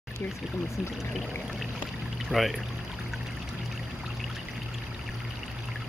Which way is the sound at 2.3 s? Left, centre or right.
Right.